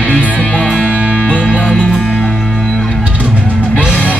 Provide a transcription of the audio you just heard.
Semua berlalu.